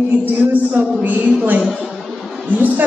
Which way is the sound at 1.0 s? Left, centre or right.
Right.